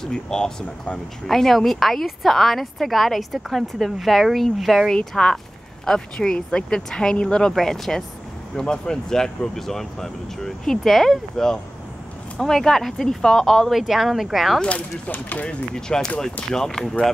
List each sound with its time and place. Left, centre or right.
0.0 s a woman's voice: centre
14.6 s speech: centre
15.7 s speech: centre